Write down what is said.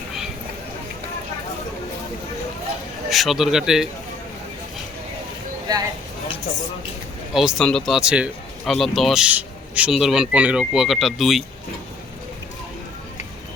সদরঘাটে অবস্থানরত আছে আওলা 10, সুন্দরবন 15, কুয়াকাটা 2।